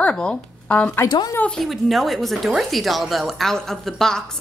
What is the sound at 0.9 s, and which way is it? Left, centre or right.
Speech, left.